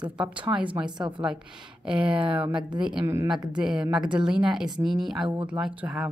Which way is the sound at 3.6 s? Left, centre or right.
Centre.